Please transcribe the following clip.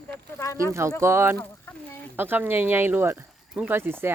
กินข้าวก่อน เอาคำใหญ่ๆ โลด มันค่อยสิแซ่บ